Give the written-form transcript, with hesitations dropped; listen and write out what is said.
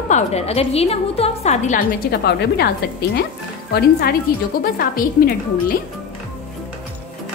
Powder. अगर ये ना हो तो आप सादी लाल मिर्ची का पाउडर भी डाल सकते हैं। और इन सारी चीज़ों को बस आप 1 मिनट भून लें।